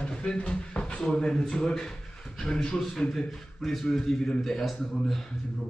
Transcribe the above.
Finte, Sohlenwende zurück, schöne Schussfinte und jetzt würdet ihr wieder mit der ersten Runde mit dem